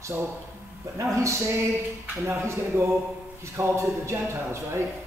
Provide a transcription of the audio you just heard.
So, but now he's saved, and now he's going to go, he's called to the Gentiles, right?